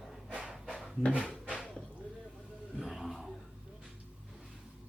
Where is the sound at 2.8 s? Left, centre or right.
Centre.